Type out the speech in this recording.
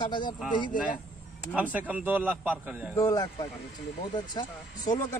60,000 तो दे ही देगा, कम से कम 2 लाख पार कर जाएगा। 2 लाख पार कर। चलिए बहुत अच्छा। सोलो का।